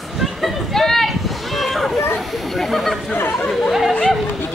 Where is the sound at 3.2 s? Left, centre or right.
Left.